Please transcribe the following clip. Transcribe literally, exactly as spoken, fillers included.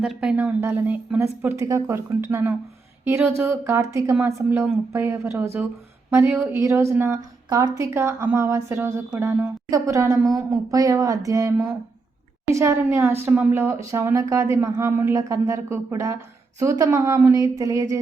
అందరిపైన ఉండాలని మనస్ఫూర్తిగా కోరుకుంటున్నాను. ఈరోజు కార్తీక మాసంలో ముప్పైవ రోజు మరియు ఈ రోజున కార్తీక అమావాస్య రోజు కూడాను. కార్తీక పురాణము ముప్పైవ అధ్యాయము. నైమిషారణ్య ఆశ్రమంలో శౌనకాది మహామునులకందరికీ కూడా సూత మహాముని తెలియజే.